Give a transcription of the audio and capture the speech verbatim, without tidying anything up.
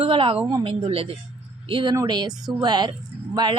குறுகலாகவும் அமைந்துள்ளது. இதனுடைய சுவர் வள.